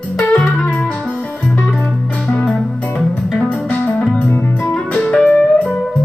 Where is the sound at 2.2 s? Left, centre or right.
Centre.